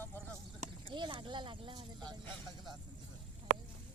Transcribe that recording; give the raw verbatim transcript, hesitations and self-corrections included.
हे लागला लागला माझ्या तिकडनं. लागला.